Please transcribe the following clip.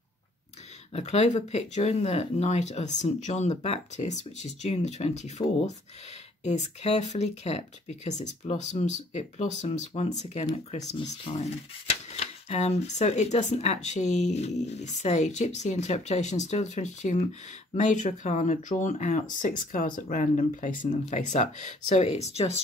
A clover picked during the night of St. John the Baptist, which is June the 24th, is carefully kept because it blossoms once again at Christmas time. So it doesn't actually say. Gypsy interpretation, still the 22 major arcana, drawn out 6 cards at random, placing them face up. So it's just